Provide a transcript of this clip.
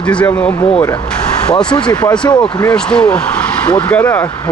Средиземного моря. По сути, поселок между вот гора.